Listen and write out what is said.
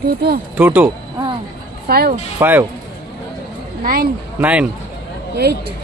22. 22. 5. 5. 9. 9. 8.